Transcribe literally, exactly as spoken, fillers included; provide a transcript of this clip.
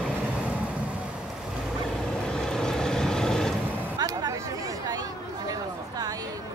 Más de una vez está ahí, está ahí.